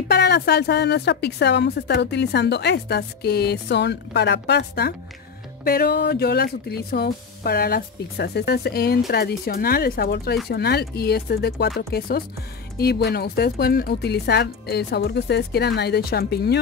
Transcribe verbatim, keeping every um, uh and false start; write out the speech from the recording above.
Y para la salsa de nuestra pizza vamos a estar utilizando estas que son para pasta, pero yo las utilizo para las pizzas. Esta es en tradicional, el sabor tradicional, y este es de cuatro quesos. Y bueno, ustedes pueden utilizar el sabor que ustedes quieran. Hay de champiñón.